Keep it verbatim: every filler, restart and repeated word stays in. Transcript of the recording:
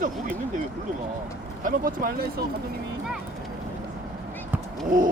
거기 있는데 왜 글로 가? 발만 뻗지 말라 했어, 감독님이. 오.